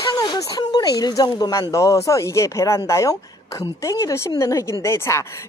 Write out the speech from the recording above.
상흙을 3분의 1 정도만 넣어서 이게 베란다용 금땡이를 심는 흙인데, 자,